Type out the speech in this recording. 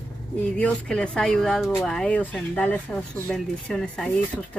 Y Dios que les ha ayudado a ellos en darles sus bendiciones ahí, sus